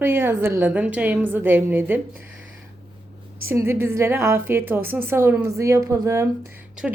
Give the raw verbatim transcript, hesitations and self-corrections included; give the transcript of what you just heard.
Burayı hazırladım. Çayımızı demledim. Şimdi bizlere afiyet olsun. Sahurumuzu yapalım. Çocuk